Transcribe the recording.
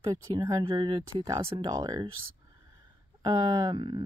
$1,500 to $2,000.